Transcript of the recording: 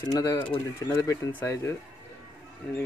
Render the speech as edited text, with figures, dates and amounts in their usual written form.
కొంచెం చిన్నది పెట్టిన సైజు.